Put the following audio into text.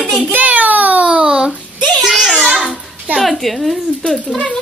Teo! Teo! Toate, toate.